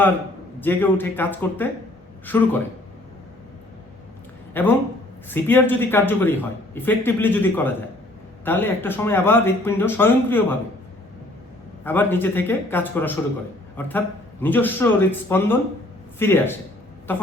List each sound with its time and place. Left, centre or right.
0.6 s a man's voice: centre
4.6 s a man's voice: centre
11.8 s a man's voice: centre